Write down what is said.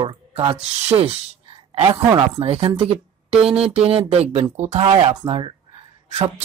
কাজ শেষ। এখন আপনার এখান থেকে টেনে টেনে দেখবেন কোথায় আপনার সবচেয়ে।